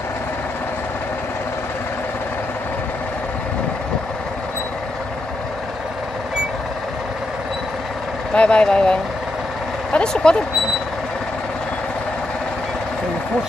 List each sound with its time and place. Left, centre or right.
8.4 s speech: centre
9.9 s speech: centre